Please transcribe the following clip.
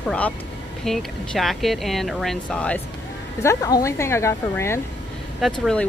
Cropped pink jacket in Ren size. Is that the only thing I got for Ren? That's really